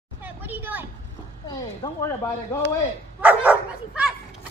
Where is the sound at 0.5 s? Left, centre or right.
Centre.